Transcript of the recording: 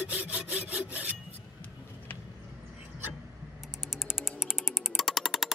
(no speech)